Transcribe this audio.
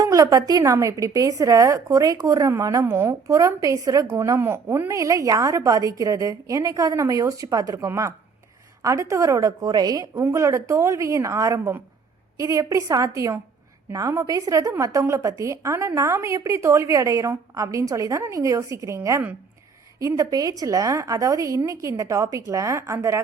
உங்களை பற்றி நாம் இப்படி பேசுகிற குறை கூறுற மனமும் புறம் பேசுகிற குணமும் உண்மையில் யாரை பாதிக்கிறது? என்னைக்காவது நம்ம யோசித்து பார்த்துருக்கோமா? அடுத்தவரோட குறை உங்களோட தோல்வியின் ஆரம்பம். இது எப்படி சாத்தியம்? நாம் பேசுகிறது மற்றவங்கள பற்றி, ஆனால் நாம் எப்படி தோல்வி அடைகிறோம் அப்படின்னு சொல்லி தானே நீங்கள் யோசிக்கிறீங்க. இந்த பேச்சில், அதாவது இன்னைக்கு இந்த டாப்பிக்கில் அந்த